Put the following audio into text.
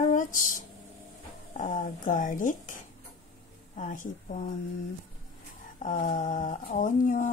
Carrots, garlic, hipon, onion.